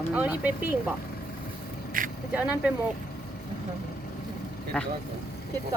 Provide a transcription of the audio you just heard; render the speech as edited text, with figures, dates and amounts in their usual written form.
เอานี่ไปปิ้งบอก จะเอานั่นไปหมก คิด